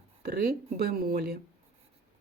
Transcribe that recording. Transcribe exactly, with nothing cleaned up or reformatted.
Три бемолі.